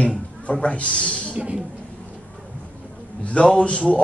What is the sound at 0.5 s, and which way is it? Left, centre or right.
Speech, left.